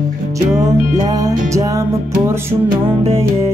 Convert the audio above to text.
Yo la llamo por su nombre y